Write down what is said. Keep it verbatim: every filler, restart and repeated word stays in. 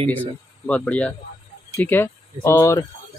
Piece है, बहुत बढ़िया, ठीक है। और।